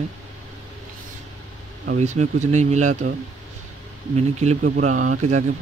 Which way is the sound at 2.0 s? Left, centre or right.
Right.